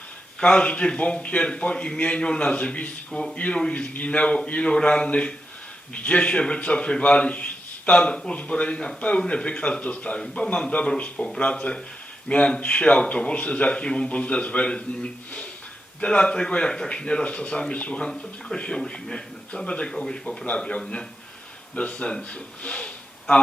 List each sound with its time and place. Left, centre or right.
0.3 s a man's voice: left
3.1 s speech: centre
3.3 s a man's voice: left